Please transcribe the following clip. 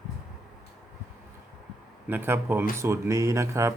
นะครับผมสูตรนี้นะครับ